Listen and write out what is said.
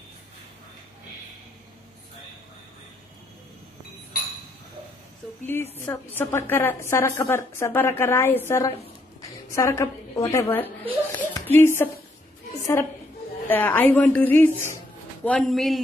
So please whatever. Please I want to reach 1 million.